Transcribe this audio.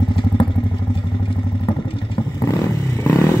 (no speech)